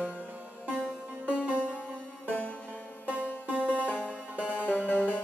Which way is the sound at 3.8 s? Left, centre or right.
Left.